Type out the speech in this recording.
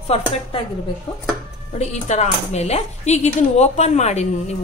Perfect ಆಗಿರಬೇಕು. ನೋಡಿ, ಈ ಥರ ಆದಮೇಲೆ ಈಗ ಇದನ್ನು ಓಪನ್ ಮಾಡಿ ನೀವು.